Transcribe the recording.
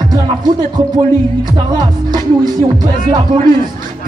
Rien à foutre d'être poli, nique sa race. Nous ici on pèse la police.